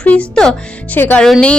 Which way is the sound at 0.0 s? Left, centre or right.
Centre.